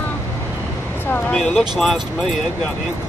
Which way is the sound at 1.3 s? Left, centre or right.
Centre.